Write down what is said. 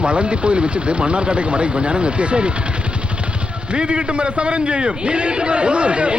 വളണ്ടിപ്പോയിൽ വെച്ചിട്ട് മണ്ണാർക്കാട്ടേക്ക് മടങ്ങിക്കോ, ഞാനങ്ങ് എത്തിയ. ശരി. നീതി കിട്ടും വരെ സമരം ചെയ്യും. ഒന്ന് നിർത്ത്.